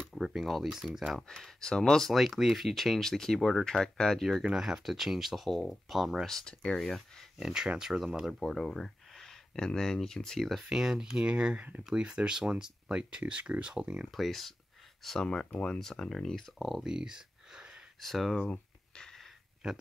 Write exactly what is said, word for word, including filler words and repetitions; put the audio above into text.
ripping all these things out. So most likely if you change the keyboard or trackpad, you're gonna have to change the whole palm rest area and transfer the motherboard over. And then you can see the fan here. I believe there's one, like two screws holding in place, some ones underneath all these. So got